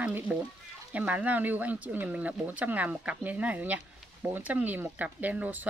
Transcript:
24. Em bán giao lưu với anh chị nhà mình là 400.000 một cặp như thế này thôi nha. 400.000 một cặp Dendro Xuân.